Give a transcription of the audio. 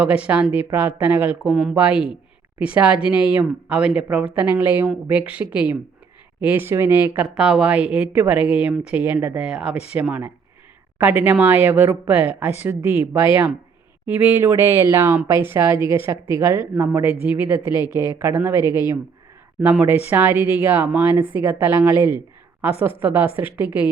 രോഗശാന്തി പ്രാർത്ഥനകൾക്കു മുമ്പായി പിശാചിനെയും അവന്റെ പ്രവർത്തനങ്ങളെയും ഉപേക്ഷിക്കുകയും യേശുവിനെ കർത്താവായി ഏറ്റുപറയുകയും ചെയ്യേണ്ടത് ആവശ്യമാണ്. കഠിനമായ വെറുപ്പ്, അശുദ്ധി, ഭയം ഇവയിലൂടെയെല്ലാം പൈശാചിക ശക്തികൾ നമ്മുടെ ജീവിതത്തിലേക്ക് കടന്നു വരികയും നമ്മുടെ ശാരീരിക മാനസിക തലങ്ങളിൽ അസ്വസ്ഥത സൃഷ്ടിക്കുകയും.